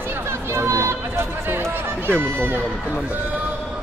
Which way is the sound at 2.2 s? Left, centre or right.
Right.